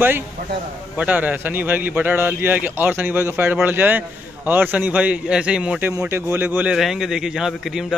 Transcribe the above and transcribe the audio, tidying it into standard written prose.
भाई बटर है, सनी भाई के लिए बटर डाल दिया है कि और सनी भाई का फैट बढ़ जाए और सनी भाई ऐसे ही मोटे मोटे गोले गोले रहेंगे। देखिए जहाँ पे क्रीम।